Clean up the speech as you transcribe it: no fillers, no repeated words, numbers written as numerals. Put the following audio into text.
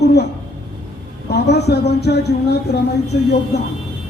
पूर्वक बाबासाहेबांच्या जीवनात रमाईचं योगदान.